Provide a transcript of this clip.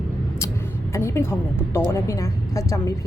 อันนี้เป็นของหลวงปู่โตะนะพี่นะ ถ้าจำไม่ผิด